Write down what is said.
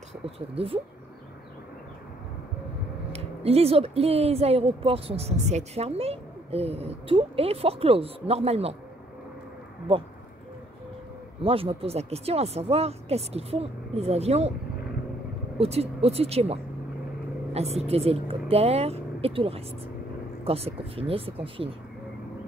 Autour de vous. Les aéroports sont censés être fermés, tout est foreclosed, normalement. Bon, moi je me pose la question à savoir qu'est-ce qu'ils font les avions au-dessus de chez moi, ainsi que les hélicoptères et tout le reste. Quand c'est confiné, c'est confiné.